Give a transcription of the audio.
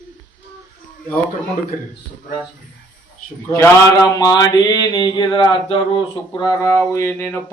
ಯಾವಾಗ ಕರ್ಕೊಂಡು ಹೋಗ್ತೀರಿ? ಶುಕ್ರವಾರ. ವಿಚಾರ ಮಾಡಿ ನೀಗಿದ್ರ ಅಜ್ಜರು ಶುಕ್ರವಾರ ಏನೇನು.